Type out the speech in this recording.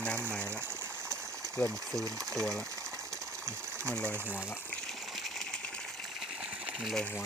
น้ำใหม่ละ เริ่มฟื้นตัวละ ไม่ลอยหัวละ ไม่ลอยหัว